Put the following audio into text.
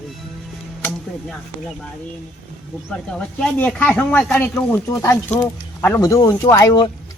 Complete ના પેલા બારી ઉપર તો હવે ક્યાં દેખાય? હું કણ એટલું ઊંચું થાય છું, આટલું બધું ઊંચું આવ્યું.